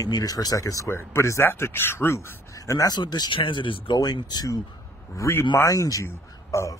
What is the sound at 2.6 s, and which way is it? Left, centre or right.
Speech, left.